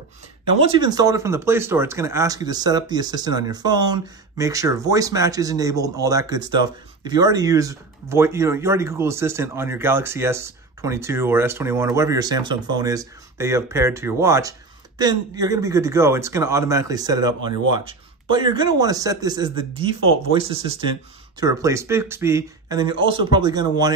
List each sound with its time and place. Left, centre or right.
0.7 s speech: centre